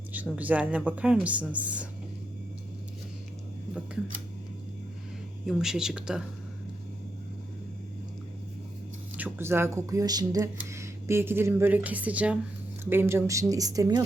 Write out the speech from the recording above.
Şunun güzelliğine bakar mısınız? Bakın. Yumuşacık da. Çok güzel kokuyor. Şimdi bir iki dilim böyle keseceğim. Benim canım şimdi istemiyor.